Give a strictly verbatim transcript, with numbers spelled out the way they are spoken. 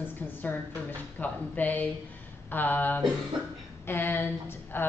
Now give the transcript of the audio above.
Concerned for Michipicoten Bay. Um, and uh,